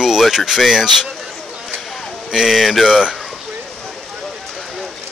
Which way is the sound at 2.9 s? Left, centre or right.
Centre.